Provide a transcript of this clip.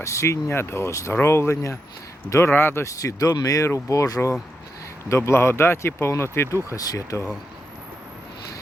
Спасіння, до оздоровлення, до радості, до миру Божого, до благодаті повноти Духа Святого.